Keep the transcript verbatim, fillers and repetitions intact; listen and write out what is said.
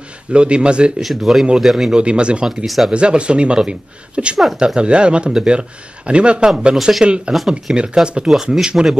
לא יודעים מה זה דברים מודרניים, לא יודעים מה זה מכונת כביסה וזה, אבל שונאים ערבים. תשמע, אתה, אתה יודע על מה אתה מדבר? אני אומר פעם, בנושא של, אנחנו כמרכז פתוח משמונה.